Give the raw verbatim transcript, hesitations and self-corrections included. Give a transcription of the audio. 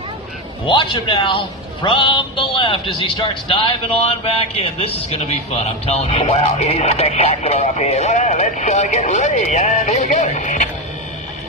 Watch him now from the left as he starts diving on back in. This is gonna be fun, I'm telling you. Wow, it is spectacular up here. Well, let's uh, get ready, and here we go.